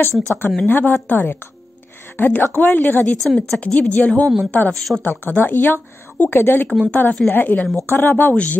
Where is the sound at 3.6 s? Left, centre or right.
Left.